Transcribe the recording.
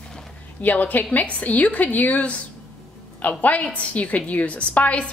Yellow cake mix. You could use a white, you could use a spice,